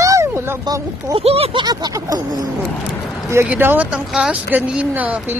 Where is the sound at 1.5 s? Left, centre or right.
Right.